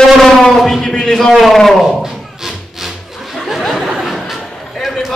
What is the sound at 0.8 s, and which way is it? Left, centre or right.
Speech, centre.